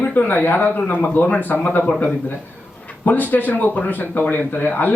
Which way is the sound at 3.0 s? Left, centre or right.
Left.